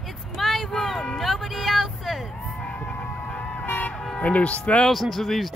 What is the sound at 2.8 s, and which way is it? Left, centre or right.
Music, left.